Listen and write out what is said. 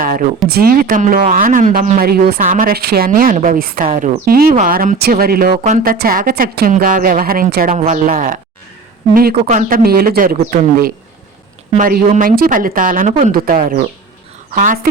జీవితంలో ఆనందం మరియు సామరస్యాన్ని అనుభవిస్తారు. ఈ వారం చివరిలో కొంత చాకచక్యంగా వ్యవహరించడం వల్ల మీకు కొంత మేలు జరుగుతుంది మరియు మంచి ఫలితాలను పొందుతారు. ఆస్తి.